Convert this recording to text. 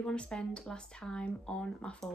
I want to spend less time on my phone.